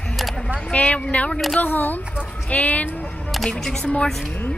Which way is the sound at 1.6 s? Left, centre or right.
Left.